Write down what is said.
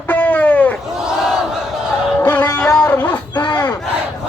দুনিয়ার মুসলিম।